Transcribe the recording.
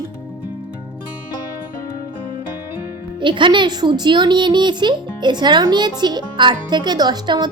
এখানে সুজিও নিয়ে নিয়েছি, এছাড়াও নিয়েছি 8 থেকে 10টা মতো।